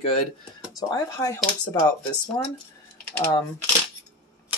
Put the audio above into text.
Good. So I have high hopes about this one.